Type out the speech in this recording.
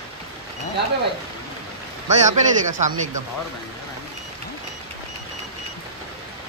यहाँ पे भाई। भाई यहाँ पे नहीं देखा, सामने एकदम।